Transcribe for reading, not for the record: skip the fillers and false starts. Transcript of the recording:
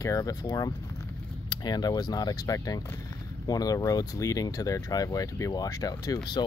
Care of it for them, and I was not expecting one of the roads leading to their driveway to be washed out too. So.